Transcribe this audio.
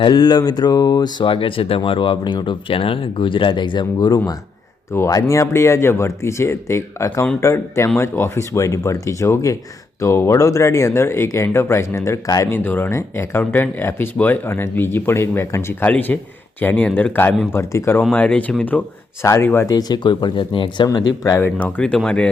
Hello મિત્રો, સ્વાગત છે તમારું આપણી YouTube channel Gujarat exam ગુરુમાં. તો આજની આપણી આ જે ભરતી છે તે એકાઉન્ટન્ટ તેમજ ઓફિસ બોયની ભરતી છે, ઓકે. તો વડોદરાની અંદર એક એન્ટરપ્રાઇઝની અંદર કાયમી ધોરણે accountant, office boy અને બીજી પણ એક વેકન્સી ખાલી છે, જેની અંદર કાયમી ભરતી કરવામાં આવી રહી છે. મિત્રો, સારી વાત એ છે, કોઈ પણ જાતની એક્ઝામ નથી, પ્રાઇવેટ નોકરી તમારે.